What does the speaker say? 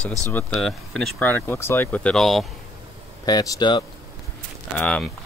So this is what the finished product looks like with it all patched up.